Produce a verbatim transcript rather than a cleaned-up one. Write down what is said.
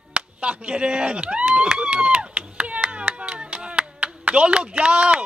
Tuck it in. Don't look down.